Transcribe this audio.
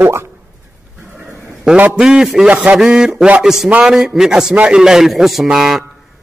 U ah. Latiif iyo khabiir waa ismaani min asmaa'i illaahi alxusnaa.